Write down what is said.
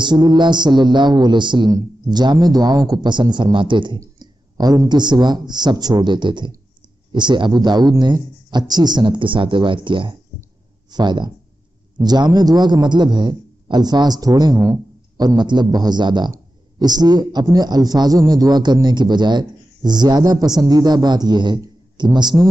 रसूलुल्लाह सल्लल्लाहु अलैहि वसल्लम जामे दुआओं को पसंद फरमाते थे और उनके सिवा सब छोड़ देते थे। इसे अबू दाऊद ने अच्छी सनद के साथ रिवायत किया है। फ़ायदा, जामे दुआ का मतलब है अल्फाज थोड़े हों और मतलब बहुत ज़्यादा। इसलिए अपने अल्फाजों में दुआ करने के बजाय ज़्यादा पसंदीदा बात यह है कि मसनून।